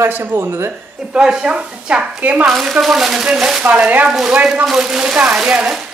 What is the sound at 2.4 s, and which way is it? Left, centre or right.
Speech, centre.